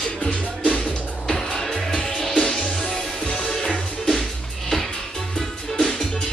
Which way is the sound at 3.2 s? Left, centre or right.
Left.